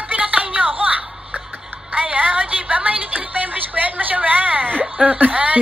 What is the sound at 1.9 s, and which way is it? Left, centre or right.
Music, right.